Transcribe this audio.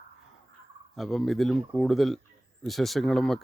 അപ്പം ഇതിലും കൂടുതൽ വിശേഷങ്ങളും ഒക്കെ.